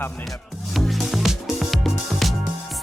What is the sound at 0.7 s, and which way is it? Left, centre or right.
Music, centre.